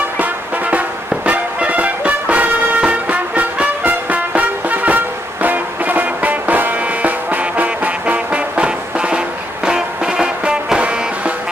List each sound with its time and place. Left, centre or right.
0.2 s music: right